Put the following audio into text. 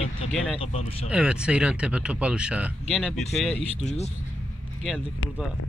Gene Evet, Seyrantepe Topaluşağı. Gene bu köye iş duyduk. Geldik burada.